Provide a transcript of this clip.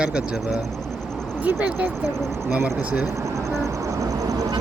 কার কাছে যাবা? জিপের কাছে যাবো। মামার কাছে? হ্যাঁ।